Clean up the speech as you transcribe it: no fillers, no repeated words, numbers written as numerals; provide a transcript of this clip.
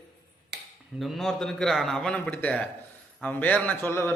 இந்த இன்னொருத்தனுக்குறான், அவனும் பிடித்த அவன் பேர் நான் சொல்ல.